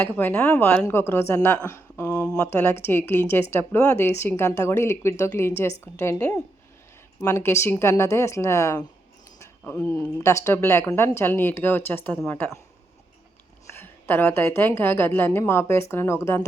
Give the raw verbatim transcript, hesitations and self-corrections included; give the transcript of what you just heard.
లేకపోయినా వారానికి ఒక రోజన్నా మొత్తం ఇలా క్లీన్ చేసేటప్పుడు అది షింక్ అంతా కూడా ఈ లిక్విడ్తో క్లీన్ చేసుకుంటే అండి మనకి షింక్ అన్నది అసలు డస్ట్ లేకుండా చాలా నీట్గా వచ్చేస్తుంది అన్నమాట. తర్వాత అయితే ఇంకా గదులన్నీ మాపేసుకున్నాను. ఒకదాని.